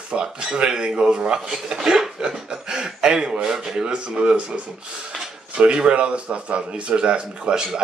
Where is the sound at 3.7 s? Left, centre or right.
Right.